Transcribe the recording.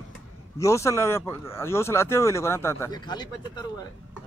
یو سل 70 ویلې کنه تا ته؟ یہ خالی 75 ہوا ہے۔